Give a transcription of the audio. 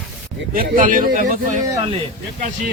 41 રૂપિયા, 241. 81.